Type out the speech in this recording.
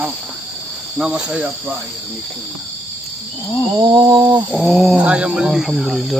Nama saya Bahir Mikuna. Oh. Saya melihat. Alhamdulillah.